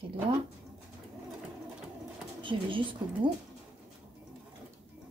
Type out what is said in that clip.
Les doigts, je vais jusqu'au bout.